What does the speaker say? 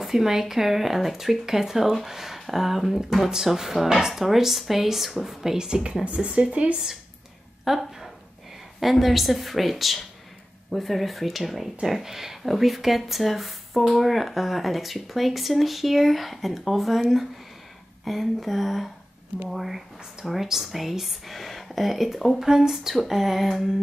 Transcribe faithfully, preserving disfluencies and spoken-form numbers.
Coffee maker, electric kettle, um, lots of uh, storage space with basic necessities up, and there's a fridge with a refrigerator. Uh, we've got uh, four uh, electric plates in here, an oven, and uh, more storage space. Uh, it opens to an